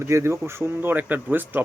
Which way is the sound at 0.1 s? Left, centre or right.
Right.